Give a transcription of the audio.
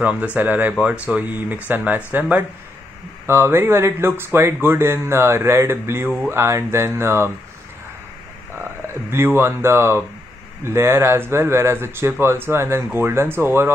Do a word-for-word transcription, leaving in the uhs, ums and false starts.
From the seller I bought, so he mixed and matched them, but uh, very well, it looks quite good in uh, red, blue, and then um, uh, blue on the layer as well, whereas the chip also, and then golden. So overall